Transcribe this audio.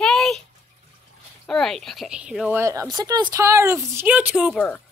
Okay? Alright, okay, you know what? I'm sick and tired of this YouTuber.